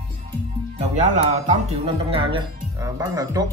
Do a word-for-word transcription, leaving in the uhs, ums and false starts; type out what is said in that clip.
Đồng giá là tám triệu năm trăm ngàn nha. À, bác nào chốt.